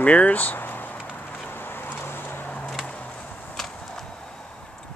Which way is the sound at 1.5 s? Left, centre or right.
Left.